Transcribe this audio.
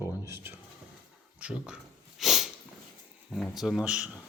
Повністю. Чик. Ну, це наш.